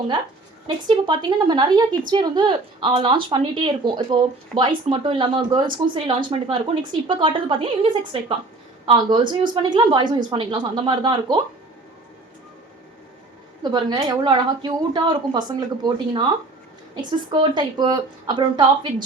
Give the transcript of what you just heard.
Next இப்போ பார்த்தீங்கன்னா நம்ம நிறைய கிட்ஸ் வேர் வந்து லான்ச் பண்ணிகிட்டே இருக்கோம். இப்போ பாய்ஸ்க்கு மட்டும் இல்லாமல் கேர்ள்ஸ்க்கும் சரி லான்ச் பண்ணிட்டு தான் இருக்கும். நெக்ஸ்ட் இப்போ காட்டுறது பார்த்தீங்கன்னா யூனிசெக்ஸ் டைப் தான். கேர்ள்ஸும் யூஸ் பண்ணிக்கலாம், பாய்ஸும் யூஸ் பண்ணிக்கலாம். ஸோ அந்த மாதிரி தான் இருக்கும். இது பாருங்க, எவ்வளோ அழகாக க்யூட்டாக இருக்கும் பசங்களுக்கு போட்டிங்கன்னா. Next skirt type, அப்புறம் டாப் வித்.